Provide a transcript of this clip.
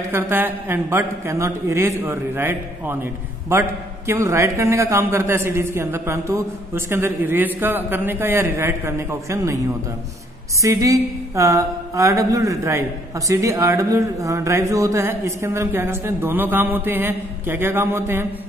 करता है and but can not erase और rewrite on it. But केवल राइट करने का काम करता है सीडीज के अंदर, परंतु उसके अंदर इरेज का करने का या रिराइट करने का ऑप्शन नहीं होता। CD RW drive, अब CD RW drive जो होता है इसके अंदर हम क्या कर सकते हैं, दोनों काम होते हैं। क्या क्या काम होते हैं?